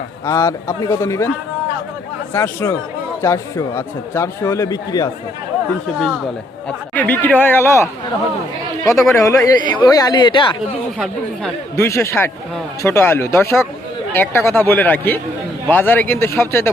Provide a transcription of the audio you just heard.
আর আপনি কত নেবেন? 400। 400। আচ্ছা, 400 হলে বিক্রি আছে, 320 বলে। আচ্ছা, কি বিক্রি হয়ে গেল? কত করে হলো ওই আলু? এটা 260, ছোট আলু। দর্শক, একটা কথা বলে রাখি, বাজারে কিন্তু সবচাইতে